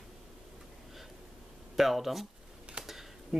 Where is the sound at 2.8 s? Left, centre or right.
Right.